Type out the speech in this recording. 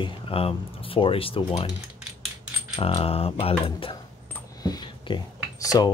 4:1 balance. Okay, so.